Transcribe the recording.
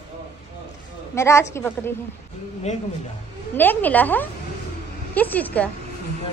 मेराज की बकरी है। नेक मिला। नेक मिला है? किस चीज का?